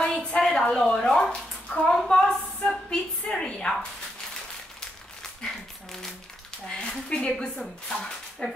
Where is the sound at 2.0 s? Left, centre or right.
Centre.